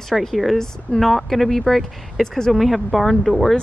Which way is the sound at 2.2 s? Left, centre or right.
Centre.